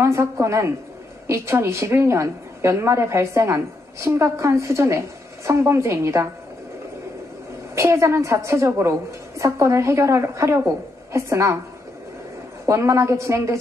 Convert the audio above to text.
이번 사건은 2021년 연말에 발생한 심각한 수준의 성범죄입니다. 피해자는 자체적으로 사건을 해결하려고 했으나 원만하게 진행되지